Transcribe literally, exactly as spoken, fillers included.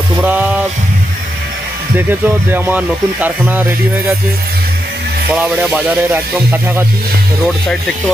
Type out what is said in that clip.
তোমরা দেখেছো যে আমার নতুন কারখানা রেডি হয়ে গেছে, কলাবেড়িয়া বাজারের একদম কাছাকাছি রোড সাইড দেখতে।